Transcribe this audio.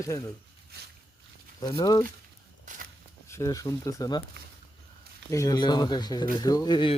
শাইনুর, শাইনুর, সে শুনতেছে না। এই হলো আমাদের শেষ ভিডিও। এই।